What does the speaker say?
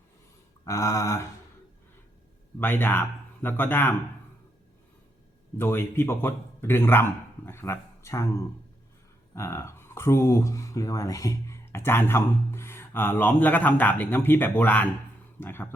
ใบดาบแล้วก็ด้าม โดยพี่ประพจน์เรืองรำนะครับ ช่าง ครูเรียกว่าอะไร อาจารย์ทำ หลอมแล้วก็ทำดาบเหล็กน้ำพีแบบโบราณนะครับ